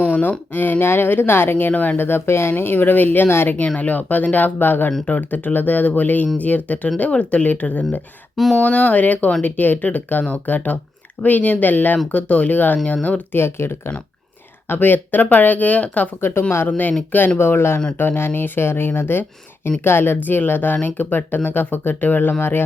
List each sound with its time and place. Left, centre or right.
0.0 s speech: left
1.7 s speech: left
2.0 s speech: left
13.3 s speech: left
14.7 s speech: left
17.3 s speech: left